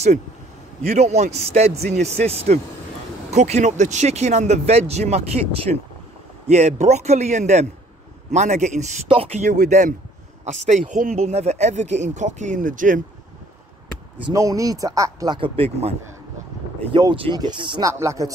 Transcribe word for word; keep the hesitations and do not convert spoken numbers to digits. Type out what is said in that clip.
You don't want steads in your system. Cooking up the chicken and the veg in my kitchen. Yeah, broccoli and them. Man are getting stockier with them. I stay humble, never ever getting cocky in the gym. There's no need to act like a big man. A yo G gets snapped like a